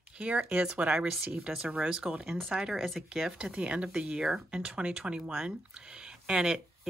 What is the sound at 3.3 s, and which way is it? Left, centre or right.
Speech, centre.